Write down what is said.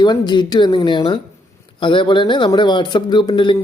G1 G2 എന്നിങ്ങനെയാണ്. അതേപോലെ തന്നെ നമ്മുടെ വാട്സപ്പ് ഗ്രൂപ്പിന്റെ ലിങ്ക്.